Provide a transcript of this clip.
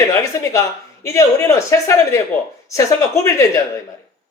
알겠습니까? 이제 우리는 새 사람이 되고 세상과 구별된 자다 이 말이에요.